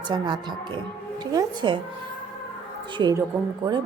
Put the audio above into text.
না থাকে, ঠিক আছে? সেই রকম করে।